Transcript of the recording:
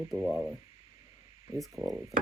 Готували із кролика.